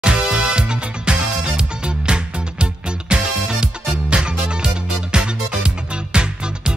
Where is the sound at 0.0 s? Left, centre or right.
Right.